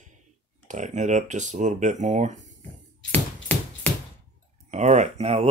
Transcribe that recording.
Tighten it up just a little bit more. All right, now a